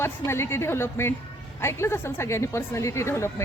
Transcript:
Personality development ऐकलंच असेल सगळ्यांनी, पर्सनॅलिटी डेव्हलपमेंट.